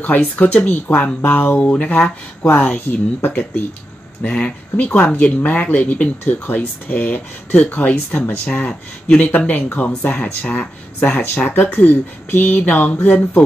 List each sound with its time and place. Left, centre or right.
0.0 s speech: left
4.2 s speech: centre